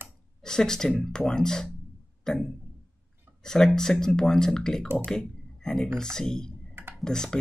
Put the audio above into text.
16 points. Then select 16 points and click OK, and you will see the space.